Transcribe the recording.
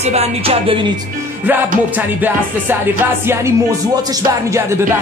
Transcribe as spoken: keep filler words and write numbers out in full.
بندی کرد. ببینید، رپ مبتنی به اصل سلیقه است، یعنی موضوعاتش برمی‌گرده به.